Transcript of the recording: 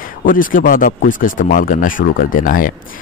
और इसके बाद आपको इसका इस्तेमाल करना शुरू कर देना है।